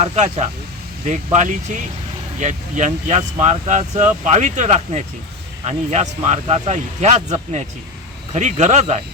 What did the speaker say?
स्मारकाच्या देखभालीची, या स्मारकाचं पावित्र्य राखण्याची आणि या स्मारकाचा इतिहास जपण्याची खरी गरज आहे.